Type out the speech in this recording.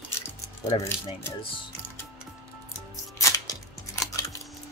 Whatever his name is.